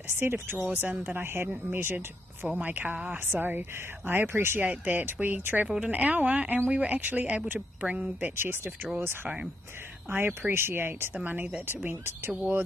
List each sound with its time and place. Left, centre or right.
0.2 s speech: right
8.4 s speech: right